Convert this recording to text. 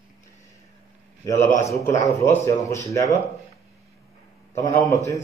يلا بقى اسيب كل حاجة في الوصف، يلا نخش اللعبة. طبعا أول ما بتنزل.